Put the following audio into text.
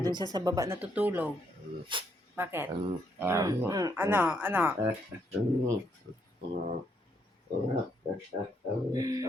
Doon siya sa baba natutulog. Bakit? Ano? Ano?